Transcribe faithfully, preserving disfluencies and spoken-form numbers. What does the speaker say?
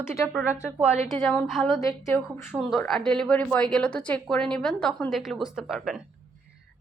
প্রতিটা প্রোডাক্টের কোয়ালিটি যেমন ভালো, দেখতেও খুব সুন্দর। আর ডেলিভারি বয় গেলে তো চেক করে নেবেন, তখন দেখলে বুঝতে পারবেন।